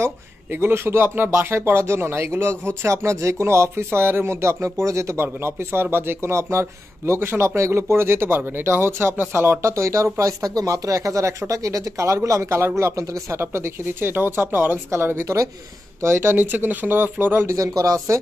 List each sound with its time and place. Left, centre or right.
0.0 s speech: right
10.4 s speech: right
17.5 s speech: right